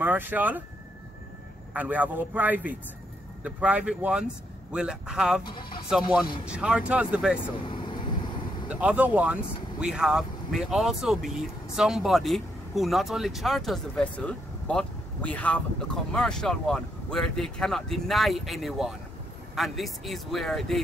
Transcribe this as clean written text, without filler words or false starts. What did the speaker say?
Commercial and we have our private. The private ones will have someone who charters the vessel. The other ones we have may also be somebody who not only charters the vessel, but we have the commercial one where they cannot deny anyone. And this is where they